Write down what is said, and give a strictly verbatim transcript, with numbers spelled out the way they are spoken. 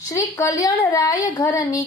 શ્રી કલ્યાણરાય ઘરની.